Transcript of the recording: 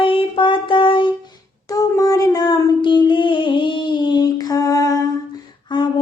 পাতায় তোমার নামটি লেখা।